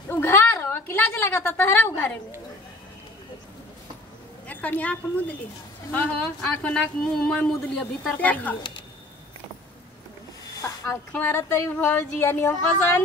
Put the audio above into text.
उघार कि लाज लागता तहरा उघारे में। एखन आँख मुद ली। हां, आँख नाक मुंह में मुद लिया भीतर कर लिया। आँख मारा तरी भौजी यानी हम पसंद।